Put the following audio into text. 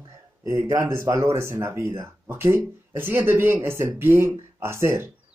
Grandes valores en la vida, ¿ok? El siguiente bien es el bien hacer.